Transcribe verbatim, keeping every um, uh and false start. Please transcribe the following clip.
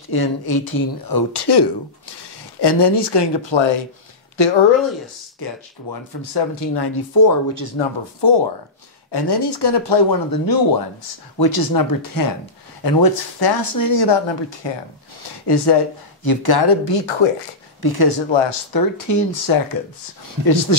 In eighteen oh two. And then he's going to play the earliest sketched one from seventeen ninety-four, which is number four. And then he's gonna play one of the new ones, which is number ten. And what's fascinating about number ten is that you've gotta be quick because it lasts thirteen seconds. It's the